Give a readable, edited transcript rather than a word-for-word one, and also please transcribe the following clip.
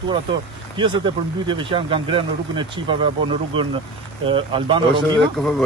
Ato pjesët e përmbytjeve që janë gangrenë në rrugën e Çipave apo në rrugën Albano Romina.